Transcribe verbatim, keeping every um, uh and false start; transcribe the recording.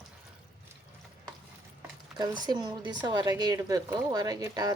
ಕಲಸಿ ಮೂರು ದಿವಸ ಹೊರಗೆ ಇಡಬೇಕು. ಹೊರಗಿಟ್ಟಾದ.